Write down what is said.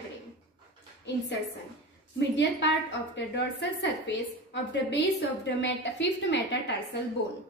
Insertion. Medial part of the dorsal surface of the base of the fifth metatarsal bone.